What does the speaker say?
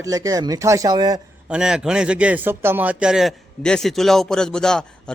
એટલે કે મીઠાશ આવે. અને ઘણી જગ્યાએ સપ્તાહમાં અત્યારે દેશી ચૂલા ઉપર જ બધા.